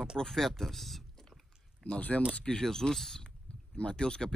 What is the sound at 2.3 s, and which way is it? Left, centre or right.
Speech, left.